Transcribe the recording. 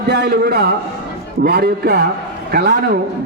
ఉపాధ్యాయులు కూడా వారి యొక్క కళను.